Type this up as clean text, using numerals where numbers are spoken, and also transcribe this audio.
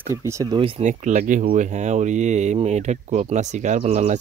के पीछे दो स्नेक लगे हुए हैं और ये मेढक को अपना शिकार बनाना।